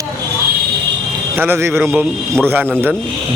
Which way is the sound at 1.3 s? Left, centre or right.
Right.